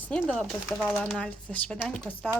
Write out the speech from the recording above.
Снідала, бо здавала аналізи, швиденько стала.